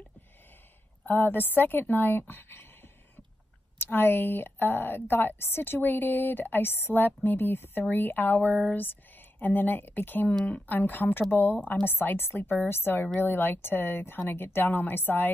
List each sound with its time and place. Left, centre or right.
1.0 s speech: left